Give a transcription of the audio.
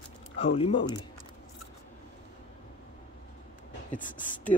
Holy moly. It's still.